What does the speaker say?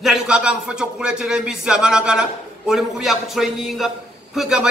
Nalyoka agamba, mufo kyokukuleetera embizzi amalagala, oli mu kubyakutraininga kwegamba.